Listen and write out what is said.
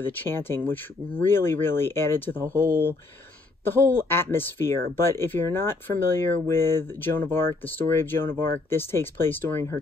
The chanting, which really, really added to the whole atmosphere. But if you're not familiar with Joan of Arc, the story of Joan of Arc, this takes place during her